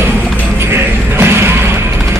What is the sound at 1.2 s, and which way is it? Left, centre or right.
Music, right.